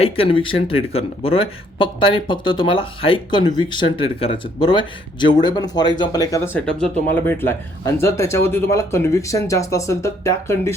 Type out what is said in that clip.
Conviction trade करणं, बरोबर आहे. फक्त आणि फक्त तुम्हाला हाय कन्व्हिक्शन ट्रेड करायचं, बरोबर आहे. जेवढे पण फॉर एक्झाम्पल एखादा सेटअप जर तुम्हाला भेटलाय आणि जर त्याच्यावरती तुम्हाला कन्व्हिक्शन जास्त असेल तर त्या कंडिशन.